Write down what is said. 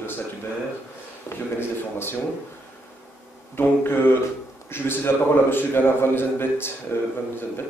Saint-Hubert qui organise les formations. Donc, je vais céder la parole à M. Bernard Van Lezenbeek.